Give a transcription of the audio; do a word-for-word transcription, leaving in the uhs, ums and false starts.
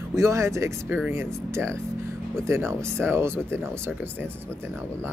We all had to experience death within ourselves, within our circumstances, within our lives.